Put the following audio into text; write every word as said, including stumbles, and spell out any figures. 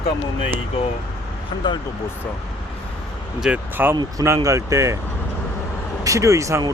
가뭄에 이거 한 달도 못 써. 이제 다음 군항 갈 때 필요 이상으로.